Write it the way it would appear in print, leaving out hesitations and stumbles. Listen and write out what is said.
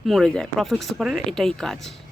মরে যায়। প্রফেক্স সুপারের এটাই কাজ।